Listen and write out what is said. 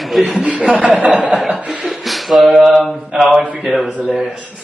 So, and I won't forget, it was hilarious.